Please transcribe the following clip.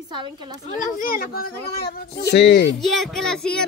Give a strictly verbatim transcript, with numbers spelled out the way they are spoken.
Saben que la silla. Sí. Y es que la silla.